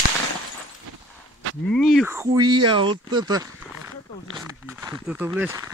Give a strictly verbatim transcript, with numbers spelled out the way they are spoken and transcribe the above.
Нихуя, вот это... Вот это, блядь.